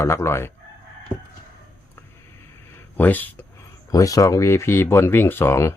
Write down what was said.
หลักร้อย หวยซอง VIP บนวิ่ง2